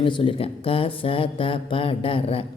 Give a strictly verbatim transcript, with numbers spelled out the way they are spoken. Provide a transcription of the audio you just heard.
சொல்லியிருக்கேன். க ச த ப ட ர.